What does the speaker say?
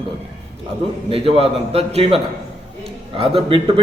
ಹೋಗಿ. ಅದು ನಿಜವಾದಂಥ ಜೀವನ. ಅದು ಬಿಟ್ಟು.